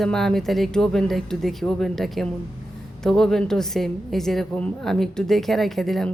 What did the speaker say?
মা আমি তাহলে একটু ওভেনটা একটু দেখি, ওভেনটা কেমন। তো ওভেনটাও সেম, এই যেরকম আমি একটু দেখে রেখে দিলাম।